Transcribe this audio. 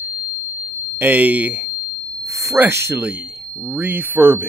A freshly refurbished.